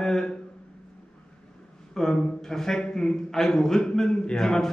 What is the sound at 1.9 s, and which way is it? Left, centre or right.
A man's voice, centre.